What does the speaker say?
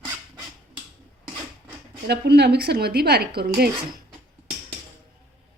त्याला पुन्हा मिक्सरमध्ये बारीक करून घ्यायचं.